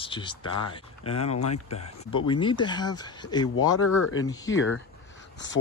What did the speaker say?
Just die, and I don't like that. But we need to have a waterer in here.